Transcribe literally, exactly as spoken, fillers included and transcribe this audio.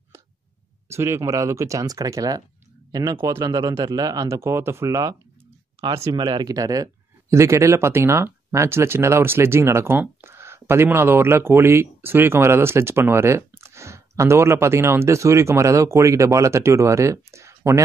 Suryakumar யாதவுக்கு chance கிடைக்கல. என்ன கோவத்தில் இருந்தாலும் தெரில, அந்த கோவத்தை ஃபுல்லாக ஆர்சிபி மேலே இறக்கிட்டார். இதுக்கு இடையில பார்த்தீங்கன்னா மேட்ச்சில் சின்னதாக ஒரு ஸ்லெட்ஜிங் நடக்கும். பதிமூணாவது ஓவரில் கோலி சூரியகுமார் யாதவ் ஸ்லெட்ஜ் பண்ணுவார். அந்த ஓவரில் பார்த்தீங்கன்னா வந்து சூரியகுமார் யாதவ் கோலி கிட்ட பாலை தட்டி விடுவார். உடனே.